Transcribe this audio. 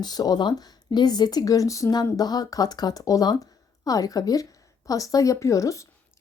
Olan, lezzeti görüntüsünden daha kat kat olan harika bir pasta yapıyoruz.